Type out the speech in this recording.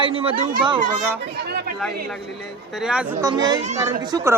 लाईनीमध्ये उभा हो बघा, लाईन लागलेली आहे. तरी आज कमी आहे कारण की शुक्रवार.